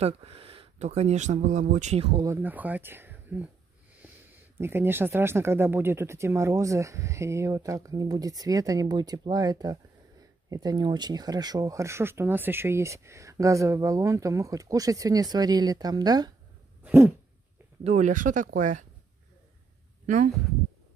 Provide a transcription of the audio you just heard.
То, конечно, было бы очень холодно в хате. И, конечно, страшно, когда будет вот эти морозы, и вот так не будет света, не будет тепла. Это не очень хорошо. Хорошо, что у нас еще есть газовый баллон, то мы хоть кушать сегодня сварили там, да? Доля, что такое? Ну?